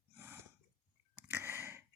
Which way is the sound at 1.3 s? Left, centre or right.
Right.